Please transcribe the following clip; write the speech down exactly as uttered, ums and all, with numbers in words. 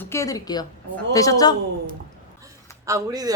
두께 해드릴게요. 되셨죠? 아, 우리는.